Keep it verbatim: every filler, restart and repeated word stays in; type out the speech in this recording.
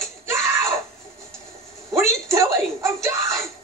No! What are you doing? I'm done!